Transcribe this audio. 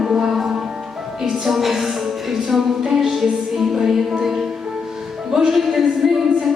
Благо, і в цьому теж є свій орієнтир. Бо жити з ним це.